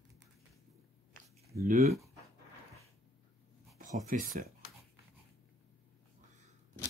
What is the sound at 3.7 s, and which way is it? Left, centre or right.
Speech, right.